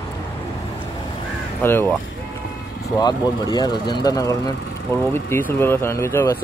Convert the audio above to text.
अरे वाह, स्वाद बहुत बढ़िया है राजेंद्र नगर में, और वो भी 30 रुपये का सैंडविच है। वैसे।